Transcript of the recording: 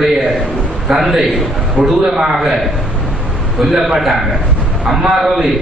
தந்தை கொடூரமாக கொல்லப்பட்டாங்க. அம்மா ரவி.